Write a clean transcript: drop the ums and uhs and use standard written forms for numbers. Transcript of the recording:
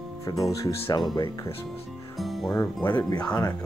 For those who celebrate Christmas, or whether it be Hanukkah.